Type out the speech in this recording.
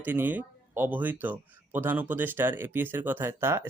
তিনি অবহিত। প্রধান উপদেষ্টার এপিএসের কথায় তা।